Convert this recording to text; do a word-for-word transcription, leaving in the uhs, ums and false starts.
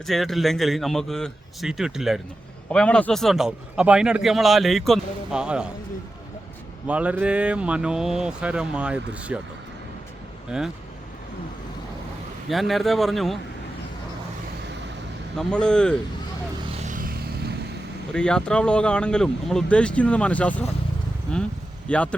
ചെയ്തിട്ടില്ലെങ്കിൽ നമുക്ക് സീറ്റ് കിട്ടില്ലായിരുന്നു. അപ്പോൾ നമ്മുടെ അസ്വസ്ഥത ഉണ്ടാവും. അപ്പോൾ അതിനിടയ്ക്ക് നമ്മൾ ആ ലേക്ക് ഒന്ന് ആ ആ. വളരെ മനോഹരമായ ദൃശ്യം കേട്ടോ. ഏ ഞാൻ നേരത്തെ പറഞ്ഞു, നമ്മൾ ഒരു യാത്രാ വ്ളോഗാണെങ്കിലും നമ്മൾ ഉദ്ദേശിക്കുന്നത് മനഃശാസ്ത്രമാണ്. ഉം. യാത്ര.